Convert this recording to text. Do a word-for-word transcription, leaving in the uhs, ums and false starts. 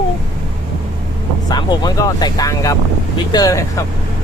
สามหกมันก็แตกต่างกับวิกเตอร์เลยครับ